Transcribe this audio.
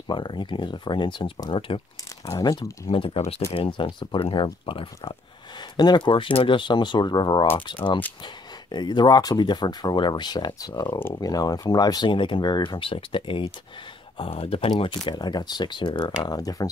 Burner. You can use it for an incense burner too. I meant to grab a stick of incense to put in here, but I forgot. And then, of course, you know, just some assorted river rocks. The rocks will be different for whatever set, so, you know, and from what I've seen, they can vary from 6 to 8, depending what you get. I got 6 here, different.